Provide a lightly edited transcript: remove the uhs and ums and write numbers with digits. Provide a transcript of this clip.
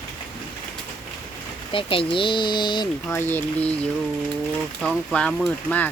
แต่ก็เย็น พอเย็นดีอยู่ ท้องฟ้ามืดมาก